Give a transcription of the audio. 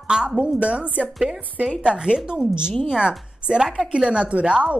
Abundância perfeita, redondinha. Será que aquilo é natural?